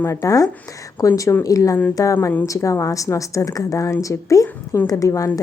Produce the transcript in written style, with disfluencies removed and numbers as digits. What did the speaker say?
అనమాట. కొంచెం ఇల్లంతా మంచిగా వాసన వస్తుంది కదా అని చెప్పి ఇంకా దివాన్.